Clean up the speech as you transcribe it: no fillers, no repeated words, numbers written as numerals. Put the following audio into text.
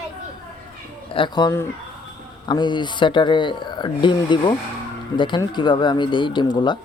এখন আমি সেটারে ডিম দিব। দেখেন কিভাবে আমি দেই ডিমগুলা।